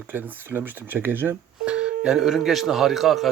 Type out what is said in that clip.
Kendisi söylemiştim çekeceğim. Yani ürün gerçekten harika.